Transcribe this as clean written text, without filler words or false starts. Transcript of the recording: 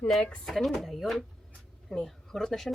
Next, kanina dayon. Ani, hurot na siya.